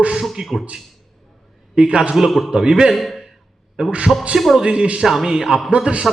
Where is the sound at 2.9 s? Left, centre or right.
Centre.